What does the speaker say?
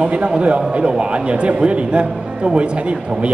我記得我都有喺度玩嘅，即係每一年咧都會請啲唔同嘅人。